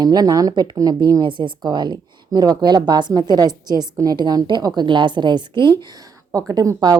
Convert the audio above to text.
నానబెట్టుకున్న బియ్యం వేసేసుకోవాలి. మీరు ఒకవేళ బాస్మతి రైస్ చేసుకునేట్టుగా ఉంటే ఒక గ్లాస్ రైస్కి 1.25.